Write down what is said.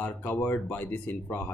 Are covered by this infrahyoid.